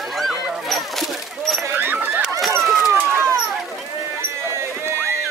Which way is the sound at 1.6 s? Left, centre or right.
Right.